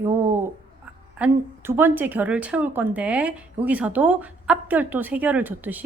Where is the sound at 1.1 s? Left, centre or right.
Centre.